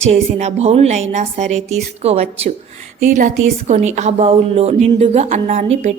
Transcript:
చేసిన బౌల్ అయినా సరే తీసుకోవచ్చు. ఇలా తీసుకొని ఆ బౌల్లో నిండుగా అన్నాన్ని.